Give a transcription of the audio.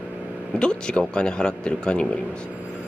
どっちがお金払ってるかにもよります。